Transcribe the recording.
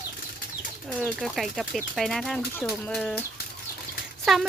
เออกระไก่กระเป็ดไปนะท่านผู้ชม เออ ซ้ำ